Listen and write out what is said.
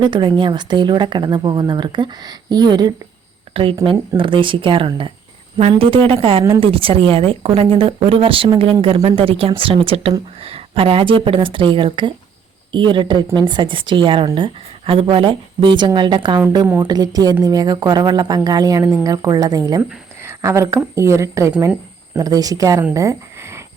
തുടങ്ങിയ അവസ്ഥയിലൂടെ കടന്നു പോകുന്നവർക്ക് ഈ ഒരു ട്രീറ്റ്മെൻറ്റ് നിർദ്ദേശിക്കാറുണ്ട്. വന്ധ്യതയുടെ കാരണം തിരിച്ചറിയാതെ കുറഞ്ഞത് ഒരു വർഷമെങ്കിലും ഗർഭം ധരിക്കാൻ ശ്രമിച്ചിട്ടും പരാജയപ്പെടുന്ന സ്ത്രീകൾക്ക് ഈ ഒരു ട്രീറ്റ്മെൻറ്റ് സജസ്റ്റ് ചെയ്യാറുണ്ട്. അതുപോലെ ബീജങ്ങളുടെ കൗണ്ട്, മോട്ടിലിറ്റി എന്നിവയൊക്കെ കുറവുള്ള പങ്കാളിയാണ് നിങ്ങൾക്കുള്ളതെങ്കിലും അവർക്കും ഈ ഒരു ട്രീറ്റ്മെൻറ്റ് നിർദ്ദേശിക്കാറുണ്ട്.